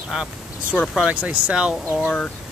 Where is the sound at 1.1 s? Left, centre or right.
Centre.